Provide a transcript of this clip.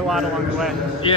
A lot along the way. Yeah.